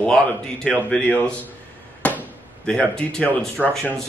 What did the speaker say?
A lot of detailed videos. They have detailed instructions.